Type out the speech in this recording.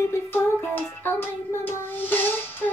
Focused, I'll make my mind up.